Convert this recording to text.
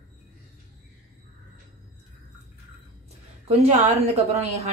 கொஞ்சம் ஆறுனதுக்கப்புறம் நீங்கள்